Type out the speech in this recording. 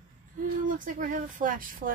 Looks like we have a flash flood.